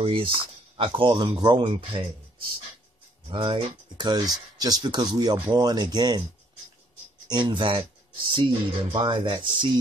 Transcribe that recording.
I call them growing pains, right? Because just because we are born again in that seed and by that seed.